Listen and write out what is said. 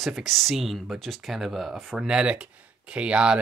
Scene, but just kind of a frenetic, chaotic.